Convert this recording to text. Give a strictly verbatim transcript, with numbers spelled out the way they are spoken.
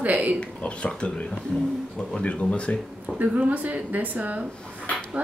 That it Obstructed already, huh? Mm. What, what did the groomer say? The groomer said there's a.